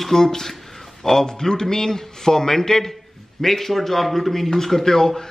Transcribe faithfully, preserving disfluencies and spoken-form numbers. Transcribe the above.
Scoops of glutamine fermented. Make sure जो आप glutamine use करते हो।